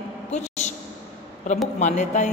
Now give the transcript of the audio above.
कुछ प्रमुख मान्यताएं।